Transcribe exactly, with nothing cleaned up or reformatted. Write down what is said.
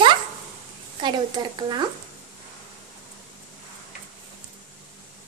கதவு திறக்கலாம்.